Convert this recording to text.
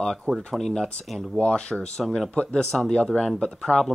1/4-20 nuts and washers. So I'm going to put this on the other end, but the problem